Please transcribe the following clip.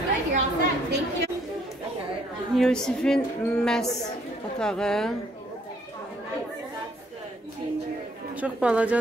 Yusifin məhz otağı. Çox balaca.